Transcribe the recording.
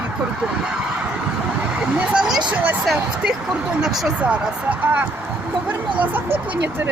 Кордони. Не залишилася в тих кордонах, що зараз, а повернула захоплені території.